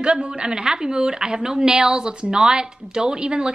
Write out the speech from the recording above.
Good mood. I'm in a happy mood. I have no nails. Let's not, don't even look